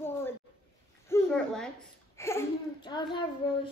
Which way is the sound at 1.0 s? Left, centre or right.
Centre.